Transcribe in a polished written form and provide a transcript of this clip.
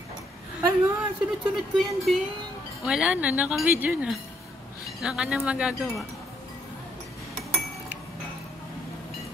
Ano, sunod-sunod ko yan, Bing. Wala na, naka-video na. Wala ka na magagawa.